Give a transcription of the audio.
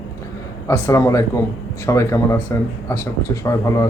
আসসালামু আলাইকুম, সবাই কেমন আছেন? আশা করছি সবাই ভালো।